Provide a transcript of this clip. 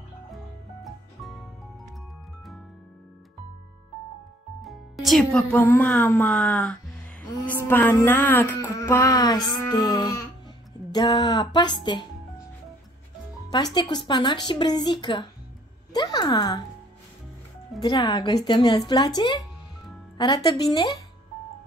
Ce papă mama! Spanac cu paste! Da, paste! Paste cu spanac și brânzică. Da! Dragostea mea, îți place? Arată bine?